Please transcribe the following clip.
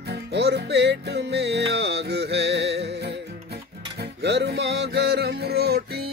और पेट में आग है, गर्मा गर्म रोटी।